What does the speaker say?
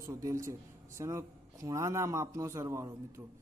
શોધેલ છે. શેનો? ખૂણાના માપનો સરવાળો મિત્રો.